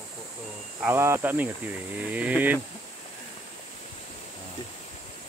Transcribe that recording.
Ala, tak ni ngerti, Win. Nah.